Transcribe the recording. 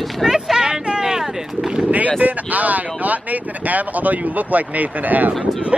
And Nathan. Nathan I, not Nathan M, although you look like Nathan M. I do.